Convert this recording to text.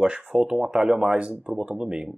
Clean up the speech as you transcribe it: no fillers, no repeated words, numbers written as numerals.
Eu acho que faltou um atalho a mais para o botão do meio.